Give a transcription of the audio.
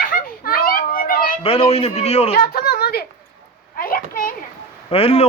Ayak mıdır? Ben oyunu biliyorum. Ya tamam hadi. Ayak mı el mi? Elle.